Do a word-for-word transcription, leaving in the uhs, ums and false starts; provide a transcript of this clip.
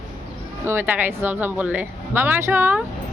ওই তাকাইছে জমজম বললে। বাবা আসো।